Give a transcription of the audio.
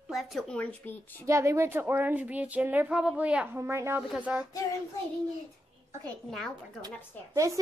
Left to Orange Beach. Yeah, they went to Orange Beach, and they're probably at home right now because they're inflating it. Okay, now we're going upstairs. This